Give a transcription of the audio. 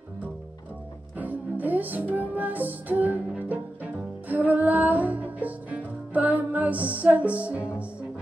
In this room I stood, paralyzed by my senses.